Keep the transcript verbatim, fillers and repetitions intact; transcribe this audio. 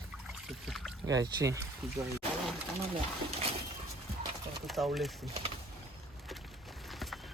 घ्यायची. चावलेस.